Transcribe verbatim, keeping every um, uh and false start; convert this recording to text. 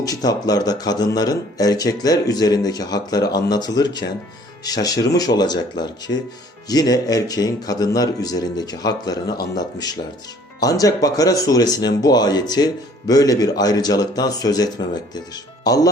Bu kitaplarda kadınların erkekler üzerindeki hakları anlatılırken şaşırmış olacaklar ki yine erkeğin kadınlar üzerindeki haklarını anlatmışlardır. Ancak Bakara suresinin bu ayeti böyle bir ayrıcalıktan söz etmemektedir. Allah